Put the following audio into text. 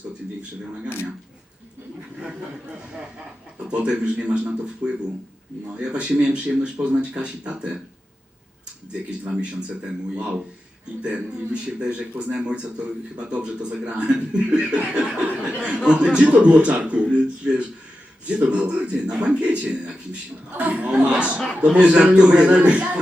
Tym większe wymagania. A potem już nie masz na to wpływu. No, ja właśnie miałem przyjemność poznać Kasi tatę jakieś 2 miesiące temu. I mi się wydaje, że jak poznałem ojca, to chyba dobrze to zagrałem. Gdzie to było, Czarku? Więc wiesz, no Gdzie to było? to gdzie? Na bankiecie jakimś. O masz. To Nie żartuję. opowiadajmy.